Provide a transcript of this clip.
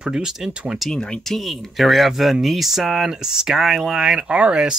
produced in 2019. Here we have the Nissan Skyline RS.